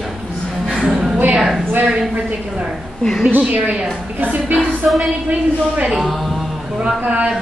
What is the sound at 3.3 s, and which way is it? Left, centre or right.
A woman's voice, right.